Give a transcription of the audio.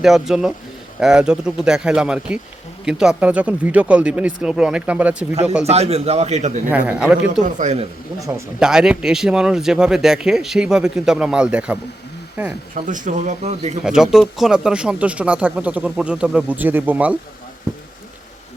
দেওয়ার জন্য যতটুকু দেখাইলাম আর কি। কিন্তু আপনারা যখন ভিডিও কল দিবেন, স্ক্রিনের উপরে অনেক নাম্বার আছে, ভিডিও কল দিবেন। চাইবেন যে আমাকে এটা দেন। হ্যাঁ, আমরা কিন্তু আপনারা চাইয়ে নেবেন, কোনো সমস্যা নেই। ডাইরেক্ট এসে মানুষ যেভাবে দেখে সেইভাবে কিন্তু আমরা মাল দেখাবো। হ্যাঁ, সন্তুষ্ট হবে আপনারা দেখে। হ্যাঁ, যতক্ষণ আপনারা সন্তুষ্ট না থাকবেন ততক্ষণ পর্যন্ত আমরা বুঝিয়ে দেবো মাল।